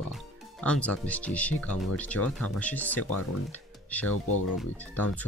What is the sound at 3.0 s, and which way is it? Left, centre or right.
Speech, left.